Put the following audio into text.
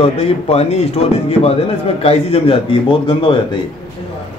होता है कि पानी स्टोरेज के बाद है ना, इसमें काइसी जम जाती है, बहुत गंदा हो जाता है ये।